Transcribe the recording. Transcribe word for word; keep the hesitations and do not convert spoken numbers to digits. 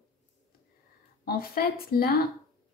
En fait, là,